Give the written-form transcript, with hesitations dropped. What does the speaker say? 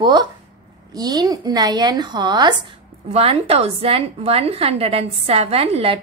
In 9 hours 1107.